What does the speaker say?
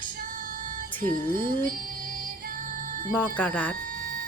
ถือ หม้อกะรัต